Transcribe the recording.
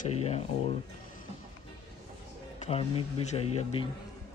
चाहिए और टर्मरिक भी चाहिए अभी।